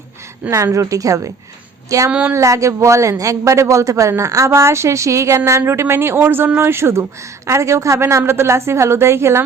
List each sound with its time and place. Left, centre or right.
0.5 s a woman's voice: right
2.0 s speech: centre
2.3 s a man's voice: right